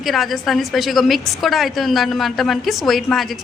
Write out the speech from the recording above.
Rajasthani special mix కూడా అయితే ఉందన్నమాట మనకి స్వీట్ మ్యాజిక్.